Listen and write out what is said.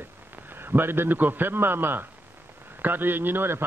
Bari dendikoo feŋ maŋ a maa, kaatu i ye ɲinoo le faa.